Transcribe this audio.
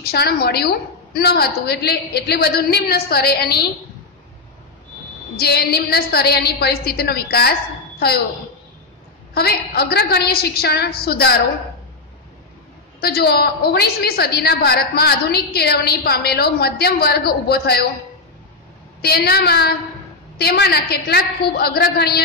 શિક્ષણ મળ્યું ન હતું, એટલે એટલું બધું નિમ્ન સ્તરે એની પરિસ્થિતિનો વિકાસ થયો. હવે અગ્રગણ્ય શિક્ષણ સુધારો. તો જુઓ, 19મી સદીના ભારતમાં આધુનિક કેળવણી પામેલો મધ્યમ વર્ગ ઊભો થયો. તેમાંના કેટલાક ખૂબ અગ્રગણ્ય.